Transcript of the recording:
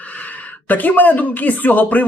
Такі в мене думки з цього приводу.